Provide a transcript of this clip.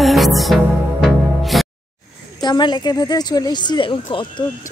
তো আমরা লেকের ভেতরে চলে এসেছি। দেখো কত।